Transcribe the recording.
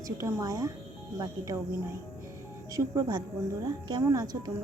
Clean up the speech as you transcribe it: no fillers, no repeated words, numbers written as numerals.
কিছুটা মায়া, বাকিটা অভিনয়। সুপ্রভাত বন্ধুরা, কেমন আছো তোমরা?